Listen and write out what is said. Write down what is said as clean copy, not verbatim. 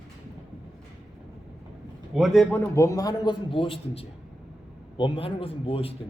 Whatever는 뭐뭐 하는 것은 무엇이든지요. 뭐뭐 하는 것은 무엇이든지.